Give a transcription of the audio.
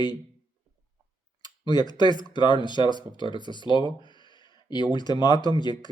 Ну, як тиск, правильно, ще раз повторю це слово, і ультиматум,